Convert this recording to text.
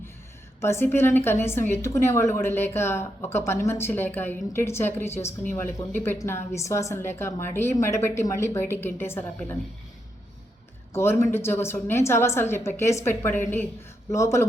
పసిపిల్లని కనీసం ఎత్తుకునే వాళ్ళు కూడా లేక, ఒక పని మనిషి లేక, ఇంటి చాకరీ చేసుకుని వాళ్ళకి వండి పెట్టిన విశ్వాసం లేక మరీ మెడబెట్టి మళ్ళీ బయటికి గెంటేశారు ఆ పిల్లని. గవర్నమెంట్ ఉద్యోగస్తుడు. నేను చాలాసార్లు చెప్పా, కేసు పెట్టి పడేయండి, లోపల.